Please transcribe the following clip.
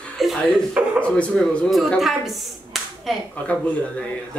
Ay, sugay, sugay, sugay. Two times. Hey. Waa ka boodi lahaa.